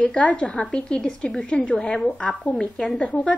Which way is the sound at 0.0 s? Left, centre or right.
Left.